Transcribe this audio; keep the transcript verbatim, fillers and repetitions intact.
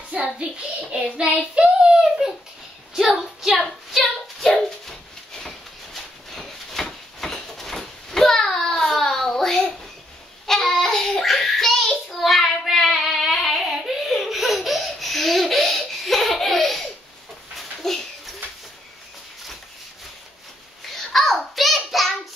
Something is my favorite. Jump, jump, jump, jump. Whoa! Uh, face warmer. Oh, big bounce.